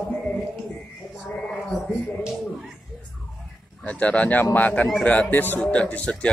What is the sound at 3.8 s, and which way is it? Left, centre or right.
Speech, centre.